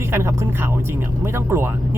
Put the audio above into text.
ที่การขับขึ้นเขาจริงๆเนี่ยไม่ต้องกลัว